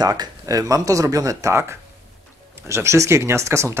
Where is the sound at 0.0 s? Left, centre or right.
Right.